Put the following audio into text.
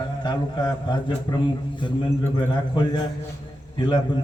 તાલુકા ભાજપ પ્રમુખ ધર્મેન્દ્રભાઈ રાખોલિયા, જિલ્લા.